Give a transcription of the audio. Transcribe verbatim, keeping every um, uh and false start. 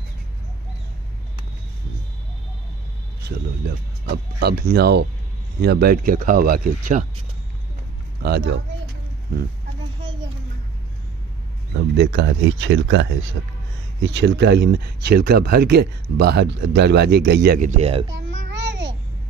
चलो लो, अब अब यहाँ आओ, यहाँ बैठ के खाओ आके। अच्छा आ जाओ। हम्म। अब बेकार है, छिलका है सब, ये छिलका ही में छिलका भर के बाहर दरवाजे गैया के दे आए।